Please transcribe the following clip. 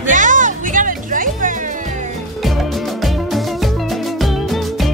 Yeah, we got a driver.